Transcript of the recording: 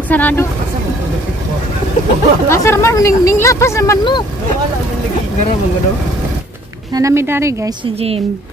Sarado. Asar man ning lapas naman mo. Wala man lagi. Gara man gano. Nanami dari guys si Jim.